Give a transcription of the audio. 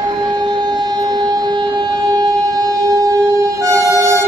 (no speech)